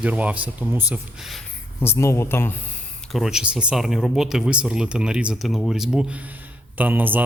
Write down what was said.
Відірвався, то мусив знову там, коротше, слесарні роботи висверлити, нарізати нову різьбу та назад.